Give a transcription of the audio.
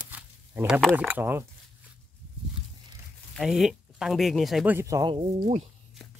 อันนี้ครับเบอร์ 12ไอ้ตั้งเบรกนี่ใส่เบอร์ 12อุ้ย